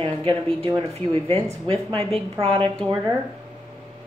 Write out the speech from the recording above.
I'm going to be doing a few events with my big product order.